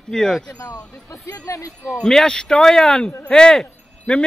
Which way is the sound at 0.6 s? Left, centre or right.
Left.